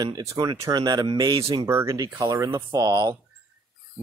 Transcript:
And it's going to turn that amazing burgundy color in the fall.